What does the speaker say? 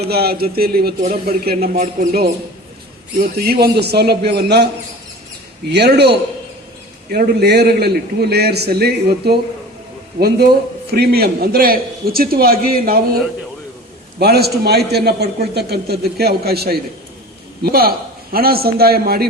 ಜೊತೆಯಲ್ಲಿ ಇವತ್ತು ಒಡಂಬಡಿಕೆಯನ್ನು ಮಾಡಿಕೊಂಡು ಇವತ್ತು ಈ ಒಂದು ಸೌಲಭ್ಯವನ್ನು ಎರಡು ಎರಡು ಲೇಯರ್ಗಳಲ್ಲಿ, ಟೂ ಲೇಯರ್ಸಲ್ಲಿ ಇವತ್ತು ಒಂದು ಪ್ರೀಮಿಯಂ, ಅಂದರೆ ಉಚಿತವಾಗಿ ನಾವು ಬಹಳಷ್ಟು ಮಾಹಿತಿಯನ್ನು ಪಡ್ಕೊಳ್ತಕ್ಕಂಥದ್ದಕ್ಕೆ ಅವಕಾಶ ಇದೆ. ಹಣ ಸಂದಾಯ ಮಾಡಿ.